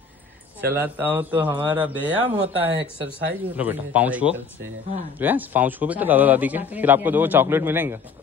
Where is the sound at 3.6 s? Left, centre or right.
Centre.